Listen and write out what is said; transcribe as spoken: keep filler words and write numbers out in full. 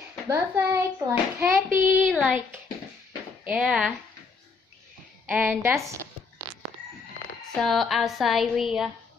Perfect, like happy, like yeah. And that's so outside we uh,